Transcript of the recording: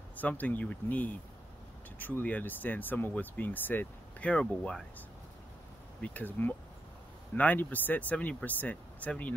Something you would need to truly understand some of what's being said parable-wise. Because 90%, 70%, 79.